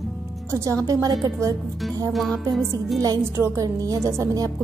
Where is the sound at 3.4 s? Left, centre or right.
Right.